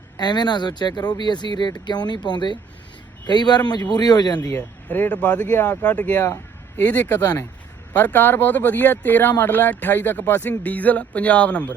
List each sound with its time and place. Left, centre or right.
0.2 s speech: left
4.5 s speech: left